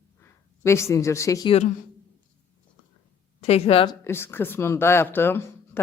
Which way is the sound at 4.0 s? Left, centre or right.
Centre.